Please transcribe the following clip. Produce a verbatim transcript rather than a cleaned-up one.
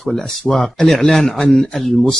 والأسواق الإعلان عن المس.